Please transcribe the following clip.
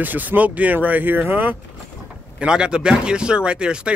It's your smoke den right here, huh? And I got the back of your shirt right there. Stay.